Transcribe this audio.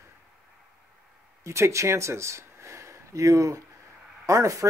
You take chances. You aren't afraid.